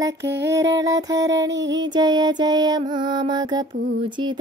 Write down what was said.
കേരളധരണി Jaya Jaya മാമക Poojitha.